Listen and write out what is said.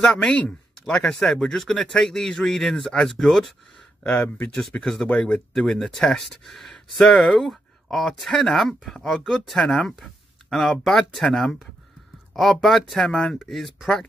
Does that mean? Like I said, we're just going to take these readings as good, just because of the way we're doing the test. So our 10 amp, our good 10 amp, and our bad 10 amp, our bad 10 amp is practically